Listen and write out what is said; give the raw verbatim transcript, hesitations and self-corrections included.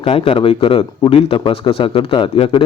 काय कारवाई करत पुढील तपास कसा करतात याकडे.